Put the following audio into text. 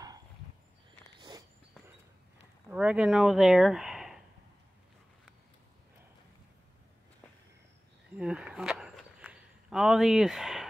Oregano there. Yeah. All these